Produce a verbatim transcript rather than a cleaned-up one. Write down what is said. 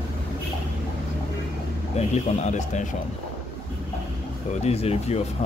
Then click on add extension. So this is a review of how.